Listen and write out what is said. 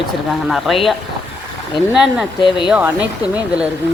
வச்சுருக்காங்க. நிறையா என்னென்ன தேவையோ அனைத்துமே இதில் இருக்குங்க.